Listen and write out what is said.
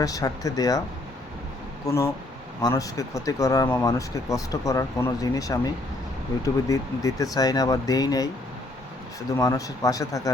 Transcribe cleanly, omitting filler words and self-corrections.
স্বার্থে দেয়া, কোনো মানুষকে ক্ষতি করার বা মানুষকে কষ্ট করার কোনো জিনিস আমি ইউটিউবে দিতে চাই না বা দেই নাই, শুধু মানুষের পাশে থাকার।